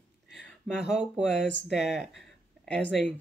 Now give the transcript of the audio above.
My hope was that as they